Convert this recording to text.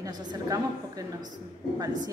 Nos acercamos porque nos parecía